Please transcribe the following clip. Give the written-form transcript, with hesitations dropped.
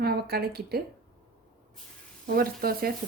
மாவை கலக்கிட்டு ஒவ்வொரு தோசையாக.